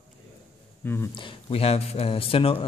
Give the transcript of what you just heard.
We have